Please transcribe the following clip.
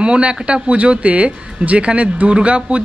এমন একটা পুজোতে যেখানে দুর্গা পুজো।